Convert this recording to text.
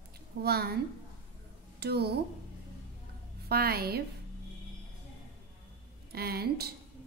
1, 2, 5 and